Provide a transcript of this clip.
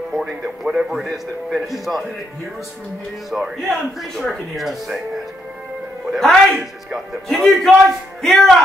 Reporting that whatever it is that finished Sonic. Can it hear us from here? Sorry. Yeah, I'm pretty sure it can hear us. Saying that. Whatever Hey! it is, it's got them. Can you guys hear us?